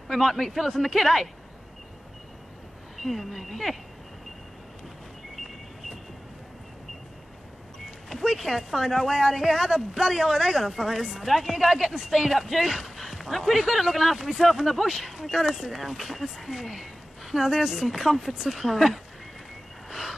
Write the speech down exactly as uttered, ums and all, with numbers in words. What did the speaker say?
We might meet Phyllis and the kid, eh? Yeah, maybe. Yeah. If we can't find our way out of here, how the bloody hell are they going to find us? Now, don't you go getting steamed up, Jude. I'm pretty good at looking after myself in the bush. I gotta sit down, Cass. Now there's some comforts of home.